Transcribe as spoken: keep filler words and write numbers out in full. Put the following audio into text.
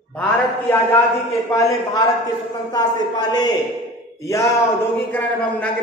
भारत की आजादी के पहले, भारत की स्वतंत्रता से पहले यह औद्योगिकरण एवं नगर।